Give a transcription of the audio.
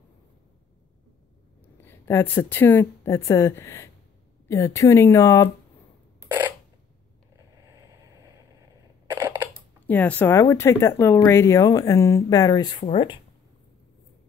That's a tuning knob. Yeah, so I would take that little radio and batteries for it.